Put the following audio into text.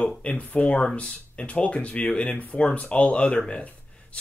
Informs, in Tolkien's view, it informs all other myth.